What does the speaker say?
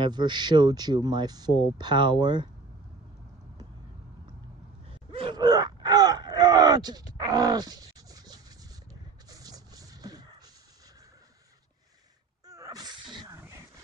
Never showed you my full power.